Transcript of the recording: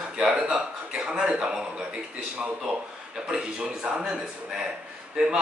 かけ離れたものができてしまうと、やっぱり非常に残念ですよね。で、